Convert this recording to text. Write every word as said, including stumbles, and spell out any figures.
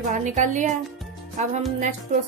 बाहर निकाल लिया है। अब हम नेक्स्ट प्रोसेस।